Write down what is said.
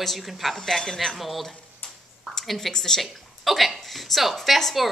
You can pop it back in that mold and fix the shape. Okay, so fast forward.